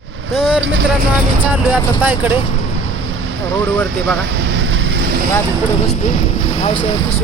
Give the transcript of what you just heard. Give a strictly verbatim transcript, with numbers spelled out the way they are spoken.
तर मित्रांनो, आम्ही चाललोय आता ताईकडे रोडवरती. बघा, गाडी पुढे बसली. औषध.